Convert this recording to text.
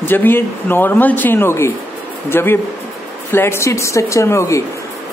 जब ये normal chain होगी, जब ये flat sheet structure में होगी,